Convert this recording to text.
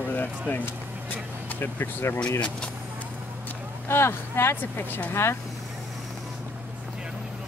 Over that thing. Get pictures of everyone eating. Ugh, that's a picture, huh?